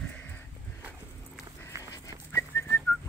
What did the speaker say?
(no speech)